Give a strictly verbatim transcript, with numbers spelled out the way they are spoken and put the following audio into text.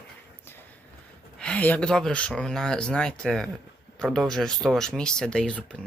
Як добре, що вона, знаєте, продовжує з того ж місця, де і зупинилася.